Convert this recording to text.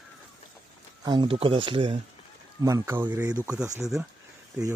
अंग दुखत असलं, मणका वगैरे दुखत असलं तर. त्याच्यावर.